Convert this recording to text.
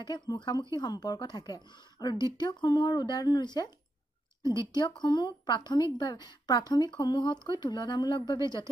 মুখামুখি সম্পৰ্ক থাকে। আৰু দ্বিতীয়কসমূহৰ উদাহৰণ হৈছে, দ্বিতীয়কসমূহ প্ৰাথমিকসমূহতকৈ তুলনামূলকভাৱে যথেষ্ট।